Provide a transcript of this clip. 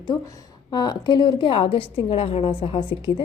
ಕೆಲವ್ರಿಗೆ ಆಗಸ್ಟ್ ತಿಂಗಳ ಹಣ ಸಹ ಸಿಕ್ಕಿದೆ.